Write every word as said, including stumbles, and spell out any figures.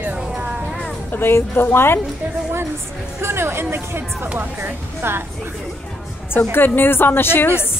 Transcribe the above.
Are they the one? They're the ones. Who knew in the kids' Foot Locker? But So good news on the shoes? Good news.